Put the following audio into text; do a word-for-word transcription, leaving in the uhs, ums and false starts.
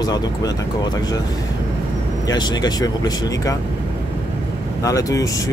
Załadunku będę tankował, także ja jeszcze nie gasiłem w ogóle silnika. No ale tu już.